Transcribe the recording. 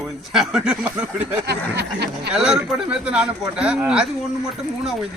ஒண்ணும் பண்ண முடியாது. எல்லாரும் போட்ட மேத்த நானும் போட்டேன். அது ஒண்ணு மட்டும் மூணா.